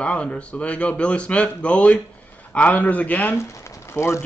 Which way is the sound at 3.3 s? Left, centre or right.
Left.